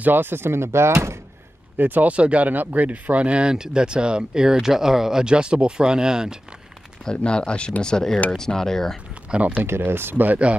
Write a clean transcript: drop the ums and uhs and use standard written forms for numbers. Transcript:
Exhaust system in the back. It's also got an upgraded front end that's a air adjustable front end. Not, I shouldn't have said air, it's not air. I don't think it is, but